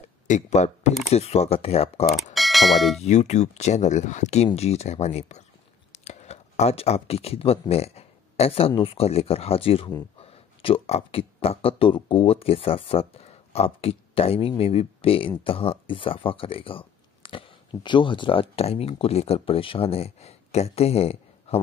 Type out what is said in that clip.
एक बार फिर से स्वागत है आपका हमारे YouTube channel हकीम जी रहमानी पर। आज आपकी खिदमत में ऐसा नुस्खा लेकर हाजिर हूँ जो आपकी ताकत और कुव्वत के साथ साथ आपकी टाइमिंग में भी बेइंतहा इजाफा करेगा। जो हजरात टाइमिंग को लेकर परेशान हैं, कहते हैं हम।